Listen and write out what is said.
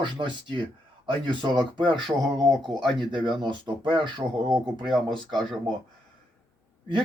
Ані 41-го року, ані 91-го року, прямо скажемо.